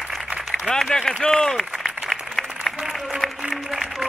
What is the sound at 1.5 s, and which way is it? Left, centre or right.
Applause, centre.